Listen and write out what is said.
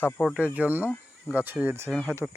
সাপোর্টের জন্য গাছের ইয়ে দিচ্ছে। হয়তো।